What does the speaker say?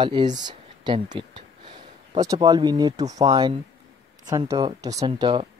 Is 10 feet. First of all, we need to find center to center.